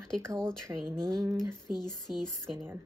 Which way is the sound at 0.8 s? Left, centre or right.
Centre.